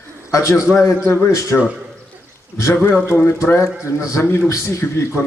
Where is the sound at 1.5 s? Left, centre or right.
Left.